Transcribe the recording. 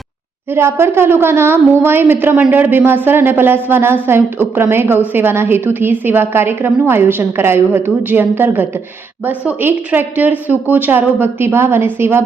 રાપર તાલુકાના મોવાઈ મિત્ર મંડળ ભીમાસર અને પલાસવાના સંયુક્ત ઉપક્રમે ગૌસેવાના હેતુથી સેવા કાર્યક્રમનું આયોજન કરાયું હતું, જે અંતર્ગત 201 ટ્રેક્ટર સૂકો ચારો ભક્તિભાવ અને સેવા.